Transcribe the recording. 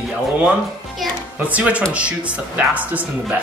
Yellow one? Yeah. Let's see which one shoots the fastest and the best.